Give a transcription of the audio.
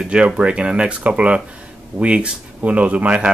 Jailbreak in the next couple of weeks. Who knows, we might have